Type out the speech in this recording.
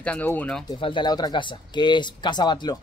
Faltando uno. Te falta la otra casa, que es Casa Batlló.